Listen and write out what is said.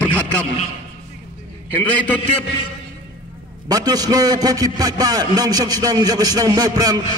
Pyrkhat kam. Hynrei to tip bad to sngew ko ki paidbah nongshong shnong jong ka shnong Mawprem.